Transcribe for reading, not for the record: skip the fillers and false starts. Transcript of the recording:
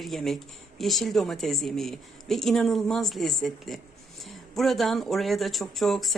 Yemek, yeşil domates yemeği ve inanılmaz lezzetli. Buradan oraya da çok çok.